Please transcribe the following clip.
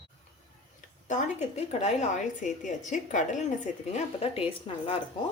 தாளிக்கிறதுக்கு கடாயில் ஆயில் சேர்த்தியாச்சு. கடலெண்ணெய் சேர்த்துக்கோங்க, அப்போ தான் டேஸ்ட் நல்லாயிருக்கும்.